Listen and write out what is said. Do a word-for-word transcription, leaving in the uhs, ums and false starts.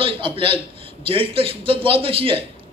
आपल्या ज्येष्ठ शुद्ध द्वादशी आहे.